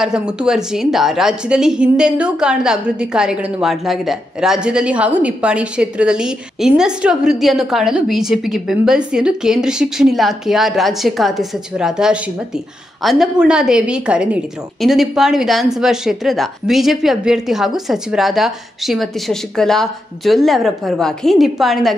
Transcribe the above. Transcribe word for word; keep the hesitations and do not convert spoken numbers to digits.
ಮುತುವರ್ಜಿಯಿಂದ ರಾಜ್ಯದಲ್ಲಿ ಹಿಂದೆಂದೂ ಕಾಣದ ಅಭಿವೃದ್ಧಿ ಕಾರ್ಯಗಳನ್ನು ಮಾಡಲಾಗಿದೆ. ರಾಜ್ಯದಲ್ಲಿ ಹಾಗೂ ನಿಪ್ಪಾಣಿ ಕ್ಷೇತ್ರದಲ್ಲಿ ಇನ್ನಷ್ಟು ಅಭಿವೃದ್ಧಿಯನ್ನು ಕಾಣಲು ಬಿಜೆಪಿಗೆ ಬೆಂಬಲಿಸಿ ಎಂದು ಕೇಂದ್ರ ಶಿಕ್ಷಣ ಇಲಾಖೆಯ ರಾಜ್ಯ ಖಾತೆ ಸಚಿವರಾದ ಶ್ರೀಮತಿ ಅನ್ನಪೂರ್ಣಾದೇವಿ ಕರೆ ನೀಡಿದರು. ಇನ್ನು ನಿಪ್ಪಾಣಿ ವಿಧಾನಸಭಾ ಕ್ಷೇತ್ರದ ಬಿಜೆಪಿ ಅಭ್ಯರ್ಥಿ ಹಾಗೂ ಸಚಿವರಾದ ಶ್ರೀಮತಿ ಶಶಿಕಲಾ ಜೊಲ್ಲೆ ಅವರ ಪರವಾಗಿ ನಿಪ್ಪಾಣಿ.